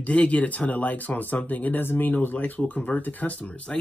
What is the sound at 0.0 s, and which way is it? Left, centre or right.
Speech, left.